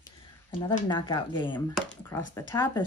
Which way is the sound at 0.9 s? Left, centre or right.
Centre.